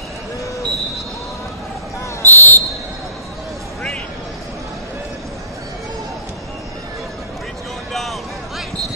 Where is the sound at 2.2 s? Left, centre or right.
Left.